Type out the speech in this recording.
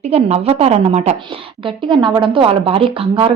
గట్టిగా నవ్వుతారన్నమాట. గట్టిగా నవ్వడంతో వాళ్ళ భార్య కంగారు.